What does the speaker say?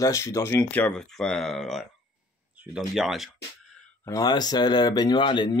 Là, je suis dans une cave, enfin, voilà. Je suis dans le garage. Alors là, c'est la baignoire, elle est de